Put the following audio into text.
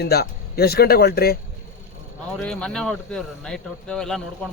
ಎಷ್ಟು ಗಂಟೆಗೆ ಹೊರಟ್ರಿ? ನಾವ್ರಿ ಮೊನ್ನೆ ಹೊರಡ್ತೀವ್ರಿ, ನೈಟ್ ಹೊರಡ್ತೇವೆ, ಎಲ್ಲ ನೋಡ್ಕೊಂಡು.